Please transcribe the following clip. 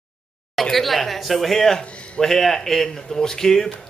Good like this. So we're here in the Watercube.